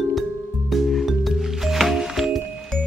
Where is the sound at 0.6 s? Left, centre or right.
Centre.